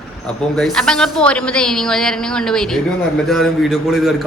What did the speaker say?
അപ്പം ഗൈസ്, അപ്പൊ നിങ്ങൾ പോരുമ്പോ തേനിങ്ങോട്ട് കൊണ്ടുപോയി. വരുമെന്നല്ല, ഞാൻ വീഡിയോ കോൾ ചെയ്ത്.